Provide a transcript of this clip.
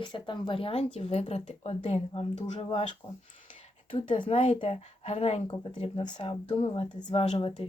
Там варіантів вибрати один. Вам дуже важко. Тут, знаєте, гарненько потрібно все обдумувати, зважувати.